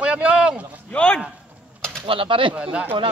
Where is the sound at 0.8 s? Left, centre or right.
Centre.